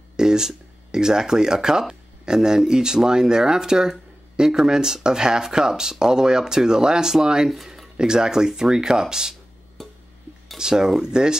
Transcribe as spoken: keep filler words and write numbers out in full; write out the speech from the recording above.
is exactly a cup, and then each line thereafter, increments of half cups, all the way up to the last line, exactly three cups. So this